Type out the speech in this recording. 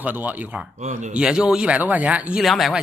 喝多一块儿，嗯，对，也就100多块钱，一两百块。